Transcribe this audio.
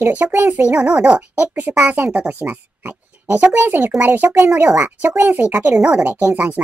る食塩水の濃度を X% とします。はい。食塩水に含まれる食塩の量は、食塩水×濃度で計算します。